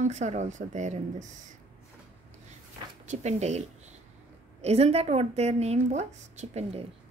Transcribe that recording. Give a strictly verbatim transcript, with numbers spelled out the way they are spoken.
Are also there in this. Chip and Dale. Isn't that what their name was? Chip and Dale.